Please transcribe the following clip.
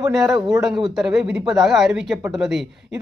நேர ஊரடங்கு உத்தரவை விதிப்பதாக அறிவிக்கப்பட்டுள்ளது.